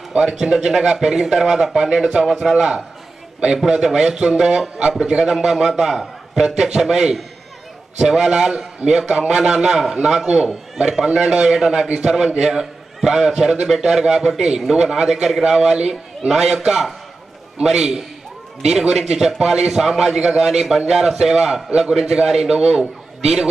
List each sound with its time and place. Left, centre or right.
0.1 s a man's voice: right
2.5 s a man's voice: right
9.0 s a man's voice: right
9.4 s a man's voice: centre